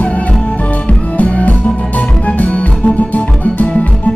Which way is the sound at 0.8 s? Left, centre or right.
Left.